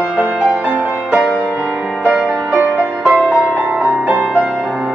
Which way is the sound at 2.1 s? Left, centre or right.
Right.